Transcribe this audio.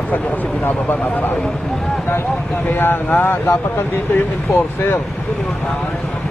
Saan nyo kasi binababa, tapos ayusin. Kaya nga, dapat nandito yung enforcer.